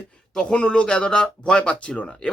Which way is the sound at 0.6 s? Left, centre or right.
Left.